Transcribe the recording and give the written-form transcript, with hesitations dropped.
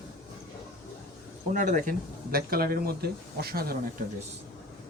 ওড়নাটা দেখেন, ব্ল্যাক কালারের মধ্যে অসাধারণ একটা ড্রেস।